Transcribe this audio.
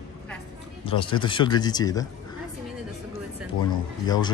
Здравствуйте. Здравствуйте. Это все для детей, да? Да, семейный досуговый центр. Понял. Я уже